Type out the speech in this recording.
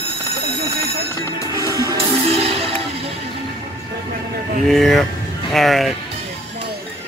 Yep. All right.